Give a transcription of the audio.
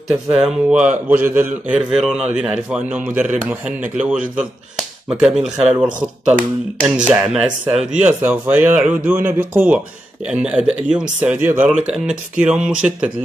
تفاهم ووجد هيرفي رونالدي، نعرف أنه مدرب محنك، لو وجد مكامن الخلل والخطة الأنجع مع السعودية سوف يعودون بقوة، لأن أداء اليوم السعودية ظهروا لك أن تفكيرهم مشتت.